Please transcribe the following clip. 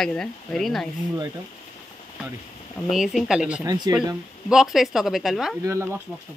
ಆಗಿದೆ, very nice. Ghungroo item ನೋಡಿ. Amazing collection. Fancy item. Box wise ತಗೋಬೇಕಲ್ವಾ? ಇದು ಎಲ್ಲ ಬಾಕ್ಸ್ ಬಾಕ್ಸ್.